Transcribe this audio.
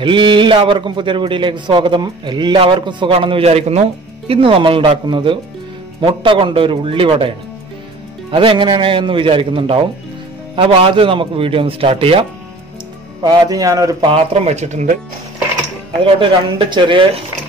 എല്ലാവർക്കും പുതിയൊരു വീഡിയോയിലേക്ക് സ്വാഗതം. എല്ലാവർക്കും സുഖമാണെന്ന് വിചാരിക്കുന്നു. ഇന്ന് നമ്മൾ ഉണ്ടാക്കുന്നത് മുട്ട കൊണ്ടൊരു ഉള്ളിവടയാണ്. അതെങ്ങനെയാണ് എന്ന് വിചാരിക്കുന്നുണ്ടാവും. അപ്പോൾ അത് നമുക്ക് വീഡിയോ ഒന്ന് സ്റ്റാർട്ട് ചെയ്യാം. അപ്പോൾ ആദ്യം ഞാനൊരു പാത്രം വെച്ചിട്ടുണ്ട്. അതിലോട്ട് രണ്ട് ചെറിയ